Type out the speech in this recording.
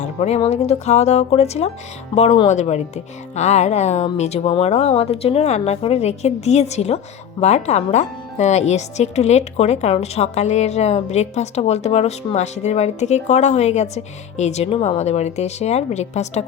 তারপরে আমাদের কিন্তু খাওয়া দাওয়া করেছিলাম বড় মামাদের বাড়িতে। আর মেজো মামারাও আমাদের জন্য রান্না করে রেখে দিয়েছিল, বাট আমরা এসছি একটু লেট করে, কারণ সকালের ব্রেকফাস্টটা বলতে পারো মাসিদের বাড়ি থেকেই করা হয়ে গেছে, এই জন্য মামাদের বাড়িতে এসে আর ব্রেকফাস্টটা।